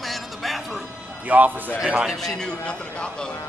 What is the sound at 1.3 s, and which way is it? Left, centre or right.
Speech, right.